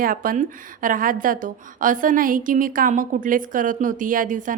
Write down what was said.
आपण राहत जातो. असं नाही की मी कामं कुठलेच करत नव्हती या दिवसांमध्ये.